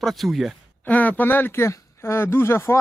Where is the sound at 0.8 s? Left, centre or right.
Left.